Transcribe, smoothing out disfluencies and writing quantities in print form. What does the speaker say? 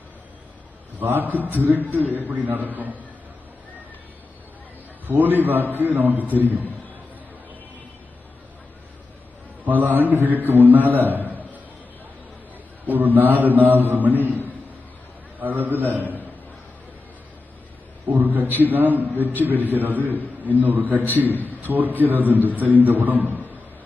வாக்கு திருட்டு எப்படி நடக்கும்? போலி வாக்கு நமக்கு தெரியும். பல ஆண்டுகளுக்கு முன்னால ஒரு 4, 4:30 மணி அளவில் ஒரு கட்சி தான் வெற்றி பெறுகிறது, இன்னொரு கட்சி தோற்கிறது என்று தெரிந்தவுடன்.